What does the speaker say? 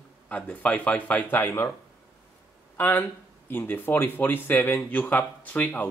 at the 555 timer, and in the 4047 you have three